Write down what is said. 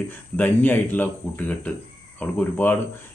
ധന്യായിട്ടുള്ള കൂട്ടുകെട്ട് അവൾക്ക് ഒരുപാട്.